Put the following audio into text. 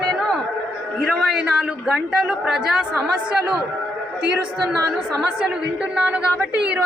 నేను 24 గంటలు ప్రజా సమస్యలు తీరుస్తున్నాను, సమస్యలు వింటున్నాను కాబట్టి ఈరోజు.